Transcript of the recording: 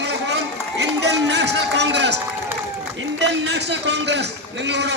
Indian National Congress, Indian National Congress നിങ്ങളോട്.